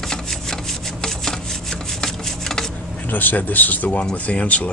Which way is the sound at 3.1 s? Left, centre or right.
Left.